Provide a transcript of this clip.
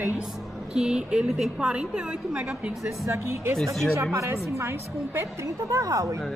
Que ele tem 48 megapixels. Esse daqui já aparece mais com o P30 da Huawei.